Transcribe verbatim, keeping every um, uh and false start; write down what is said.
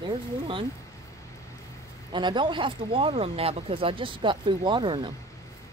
There's one. And I don't have to water them now because I just got through watering them.